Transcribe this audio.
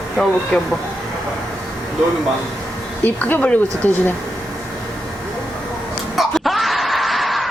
넣어볼게 한번. 넣으면 많아. 입 크게 벌리고 있어 대신에.